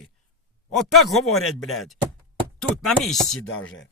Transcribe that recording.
От так говорять, блядь. Тут на місці даже.